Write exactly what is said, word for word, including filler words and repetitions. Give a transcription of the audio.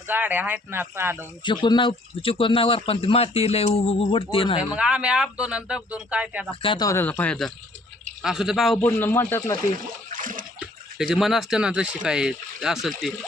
गाड्या आहेत ना चालू. चिकून नाही, चिकून नाही वर, पण ती माती लय उ- उ- उडते ना. मग आम्ही आपदोन आणि दबदोन काय त्याचा? काय तेव्हा त्याचा फायदा? असं ते भाऊ बोलणं म्हणतात ना, ते त्याचे मन असते ना, जशी काय असेल ते.